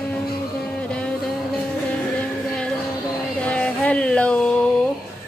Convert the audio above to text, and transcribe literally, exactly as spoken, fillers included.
Hello.